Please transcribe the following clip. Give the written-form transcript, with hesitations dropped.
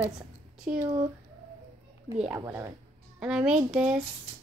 It's two, yeah, whatever. And I made this.